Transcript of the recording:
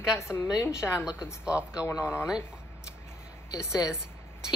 Got some moonshine looking stuff going on on it. It says